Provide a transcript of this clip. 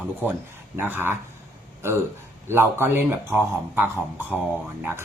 ทุกคนนะคะ เออ เราก็เล่นแบบพอหอมปากหอมคอนะคะ